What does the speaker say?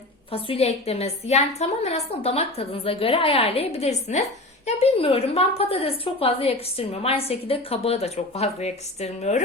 Fasulye eklemesi. Yani tamamen aslında damak tadınıza göre ayarlayabilirsiniz. Ya bilmiyorum, ben patatesi çok fazla yakıştırmıyorum. Aynı şekilde kabağı da çok fazla yakıştırmıyorum.